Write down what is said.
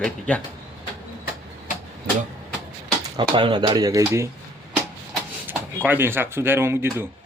ગઈ હતી ક્યાં? જો, કપાયુના દાળિયા ગઈ હતી. કોઈ બી શાક સુધારવા મૂકી દીધું.